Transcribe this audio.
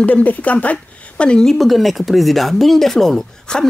Dem defi campagne. Ma ne ñi bëgg a nekk président duñ def loolu. Xam.